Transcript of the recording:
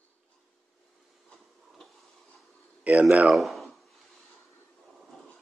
And now